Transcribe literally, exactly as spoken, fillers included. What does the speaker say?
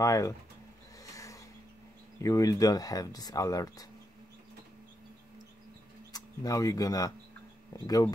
File, you will don't have this alert. Now you're gonna go.